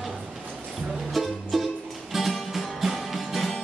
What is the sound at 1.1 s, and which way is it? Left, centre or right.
Music, centre.